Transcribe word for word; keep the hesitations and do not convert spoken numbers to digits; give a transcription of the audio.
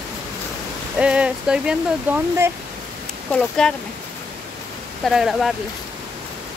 Eh, estoy viendo dónde colocarme para grabarles.